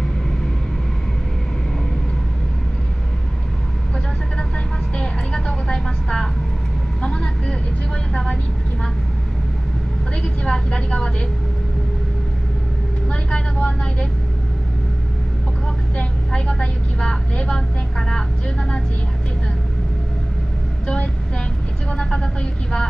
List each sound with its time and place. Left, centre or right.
4.9 s vehicle: centre
10.2 s vehicle: centre
13.1 s vehicle: left
16.3 s vehicle: centre
20.8 s vehicle: left